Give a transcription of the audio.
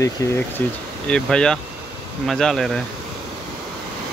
देखिए एक चीज़, ये भैया मज़ा ले रहे हैं।